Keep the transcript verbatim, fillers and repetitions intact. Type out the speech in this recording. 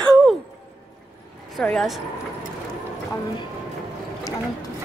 Sorry guys. Um, I don't.